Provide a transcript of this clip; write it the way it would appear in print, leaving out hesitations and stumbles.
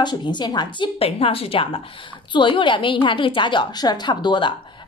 水平线上，基本上是这样的。左右两边你看这个夹角是差不多的。